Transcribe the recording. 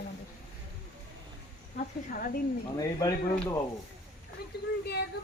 আজকে সারাদিন নেই। মানে এই বাড়ি পর্যন্ত পাবো।